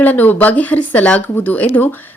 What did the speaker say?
ಬಗೆಹರಿಸಲಾಗುವುದು ಎಂದು.